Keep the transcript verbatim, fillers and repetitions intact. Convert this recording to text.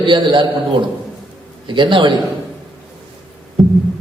எப்படியாவது எல்லாரும் கொண்டு போகணும். இதுக்கு என்ன வழி?